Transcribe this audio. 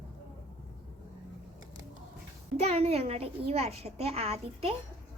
ഇതാണ് ഞങ്ങളുടെ ഈ വർഷത്തെ ആദ്യത്തെ.